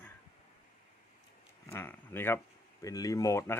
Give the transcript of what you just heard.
นี่ครับเป็นรีโมทนะ